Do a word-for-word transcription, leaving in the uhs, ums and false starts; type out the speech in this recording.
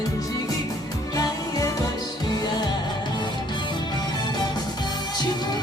지기 나의 것이야.